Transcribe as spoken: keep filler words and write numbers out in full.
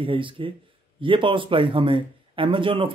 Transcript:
है इसके। ये पावर सप्लाई हमें अमेजोन और।